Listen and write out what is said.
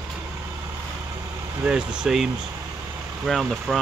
There's the seams round the front.